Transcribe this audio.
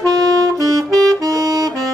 (no speech)